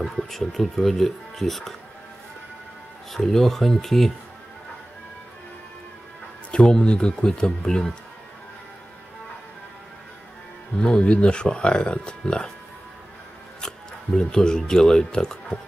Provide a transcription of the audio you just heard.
Тут вроде диск целехонький. Темный какой-то, блин. Ну, видно, что Айрон, да. Блин, тоже делают так.